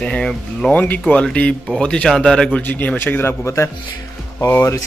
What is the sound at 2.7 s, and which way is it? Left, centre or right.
Speech, left.